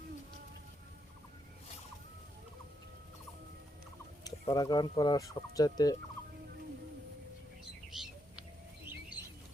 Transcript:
তো পরাগায়ন করার সবচাইতে।